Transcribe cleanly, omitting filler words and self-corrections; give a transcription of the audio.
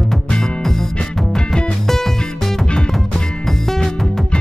(no speech)